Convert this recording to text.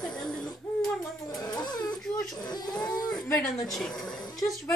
A little just right on the cheek. Just right.